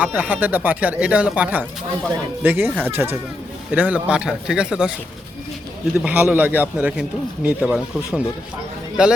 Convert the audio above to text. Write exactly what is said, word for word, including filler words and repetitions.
আপনার হাতেরটা পাঠি আর এটা হলো পাঠা। দেখি, আচ্ছা আচ্ছা আচ্ছা, এটা হলো পাঠা। ঠিক আছে দর্শক, যদি ভালো লাগে আপনারা কিন্তু নিতে পারেন, খুব সুন্দর। তাহলে।